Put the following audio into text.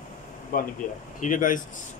बन गया। ठीक है गाइस।